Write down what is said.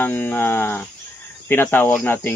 Tinatawag nating